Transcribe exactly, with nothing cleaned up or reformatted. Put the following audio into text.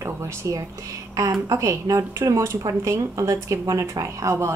Leftovers here. Um, okay, now to the most important thing, let's give one a try. How well